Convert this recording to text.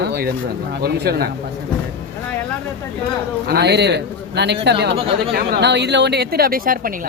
ஒரு நிமிஷம் இருங்க. இரு இரு. நான் நெக்ஸ்ட் அப்படியே வாங்க. நான் இதில் ஒன்று எடுத்துட்டு அப்படியே ஷேர் பண்ணிக்கலாம்.